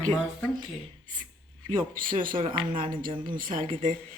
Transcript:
Anlamazdım ki. Yok, bir süre sonra anlardın canım. Bunu sergide.